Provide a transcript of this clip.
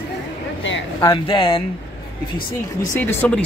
There. And then, if you see, can you see there's somebody